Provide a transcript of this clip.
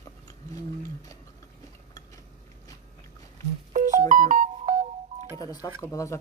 Сегодня эта доставка была.